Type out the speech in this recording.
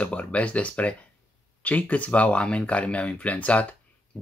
Vorbesc despre cei câțiva oameni care mi-au influențat.